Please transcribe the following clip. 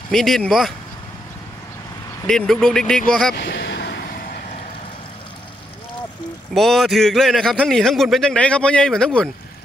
มีดิ้นบ่ ดิ้นดุกๆ ดิกๆ บ่ครับ บ่ถืกเลยนะครับ ทั้งนี้ทั้งพุ้นเป็นจังไดครับพ่อใหญ่ เหมือนทั้งพุ้น